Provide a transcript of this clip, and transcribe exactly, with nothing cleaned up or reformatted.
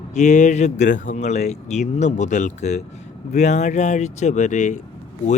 ഏഴ് ഗ്രഹങ്ങളെ ഇന്ന് മുതൽക്ക് വ്യാഴാഴ്ച വരെ.